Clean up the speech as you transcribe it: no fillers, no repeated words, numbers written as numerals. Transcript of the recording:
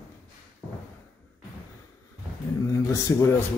And then let's see what else we